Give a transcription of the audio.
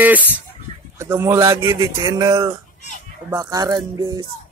Guys, ketemu lagi di channel kebakaran, guys.